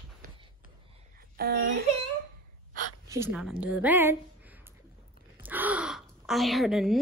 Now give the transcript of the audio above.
She's not under the bed. I heard a